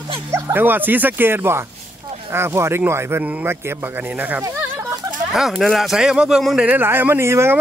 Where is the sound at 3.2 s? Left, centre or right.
Centre.